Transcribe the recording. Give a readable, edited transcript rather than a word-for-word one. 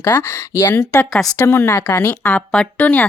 ఎంత కష్టమున్నా కానీ ఆ పట్టుని.